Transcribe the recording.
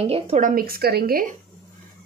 थोड़ा मिक्स करेंगे।